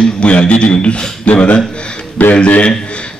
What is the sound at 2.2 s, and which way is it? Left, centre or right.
Speech, left.